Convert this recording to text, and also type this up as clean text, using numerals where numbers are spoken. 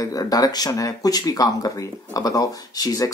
Direction है, कुछ भी काम कर रही है। अब बताओ, she is.